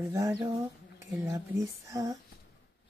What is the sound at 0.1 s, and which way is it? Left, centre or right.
Speech, centre.